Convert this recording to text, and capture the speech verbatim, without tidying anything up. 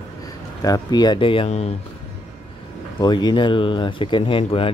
Tapi ada yang original second hand pun ada.